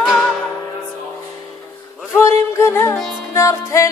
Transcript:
որ իմ գնացքն արդեն։